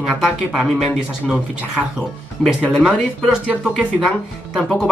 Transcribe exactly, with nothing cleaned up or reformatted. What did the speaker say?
En ataque. Para mí Mendy está siendo un fichajazo bestial del Madrid, pero es cierto que Zidane tampoco